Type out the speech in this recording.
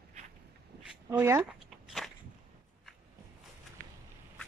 Oh yeah?